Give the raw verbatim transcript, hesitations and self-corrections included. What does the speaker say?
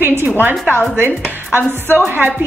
twenty-one thousand. I'm so happy.